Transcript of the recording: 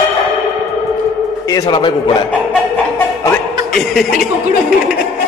एह् साढ़ा भाई कुक्कड़ ऐ। अते